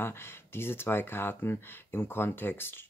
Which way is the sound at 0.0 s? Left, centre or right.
Left.